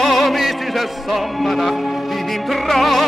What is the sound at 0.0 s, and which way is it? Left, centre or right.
Music, centre.